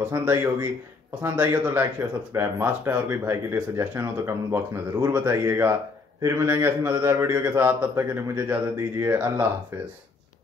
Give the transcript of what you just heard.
पसंद आई होगी। पसंद आई हो तो like share subscribe must है, और कोई भाई के लिए सजेशन हो तो कमेंट बॉक्स में ज़रूर बताइएगा। फिर मिलेंगे ऐसी मज़ेदार वीडियो के साथ, तब तक के लिए मुझे इजाज़त दीजिए। अल्लाह हाफिज़।